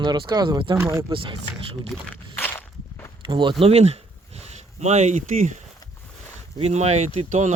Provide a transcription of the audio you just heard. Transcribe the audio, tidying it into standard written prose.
Не розказувати, там має писатися на шильдику. Вот. Ну він має йти тонна.